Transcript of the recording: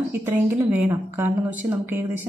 ഇത്രയെങ്കിലും വേണം. കാരണം എന്ന് വെച്ചാൽ നമുക്ക് ഏകദേശം